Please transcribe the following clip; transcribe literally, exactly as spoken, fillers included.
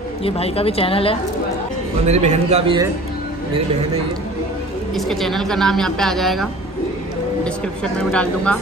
ये भाई का भी चैनल है और मेरी बहन का भी है, मेरी बहन है ये। इसके चैनल का नाम यहाँ पे आ जाएगा, डिस्क्रिप्शन में भी डाल दूंगा।